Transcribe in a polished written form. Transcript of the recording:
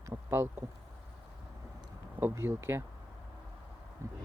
Об палку, об гілки.